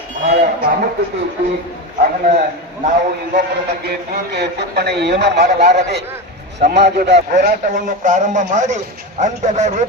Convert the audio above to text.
ಬಹಳ ಪ್ರಾಮುಖ್ಯತೆ ಐತಿ. ಅದನ್ನ ನಾವು ಇನ್ನೊಬ್ಬರ ಬಗ್ಗೆ ಟೀಕೆ ಟಿಪ್ಪಣಿ ಏನೂ ಮಾಡಲಾರದೆ ಸಮಾಜದ ಹೋರಾಟವನ್ನು ಪ್ರಾರಂಭ ಮಾಡಿ ಅಂತ್ಯದ ರೂಪ.